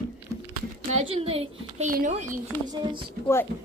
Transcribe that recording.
Imagine the, hey, you know what Youtooz is? What?